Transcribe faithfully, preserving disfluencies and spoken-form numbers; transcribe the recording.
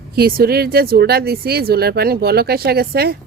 খিচুড়ির যে ঝোলটা দিছি, ঝোলের পানি বলক এসে গেছে।